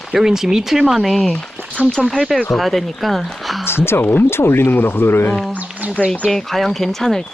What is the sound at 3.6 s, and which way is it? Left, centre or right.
Speech, left.